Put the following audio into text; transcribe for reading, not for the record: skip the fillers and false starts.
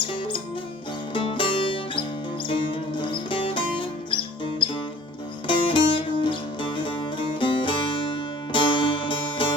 (no speech)